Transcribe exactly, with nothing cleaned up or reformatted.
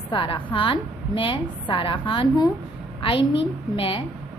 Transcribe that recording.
Sara Khan, मैं सारा खान हूँ। I mean मैं।